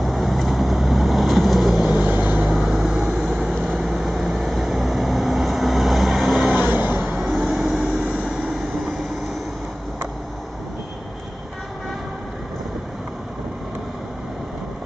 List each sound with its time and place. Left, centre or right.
0.0 s vehicle: centre
1.9 s vehicle: centre
2.4 s vehicle: centre
6.4 s vehicle: centre
7.1 s vehicle: centre